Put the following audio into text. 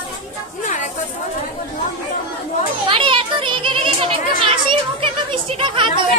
আরে এত রেগে রেগে কেন? একটু হাসি মুখে তো মিষ্টিটা খাতে হবে।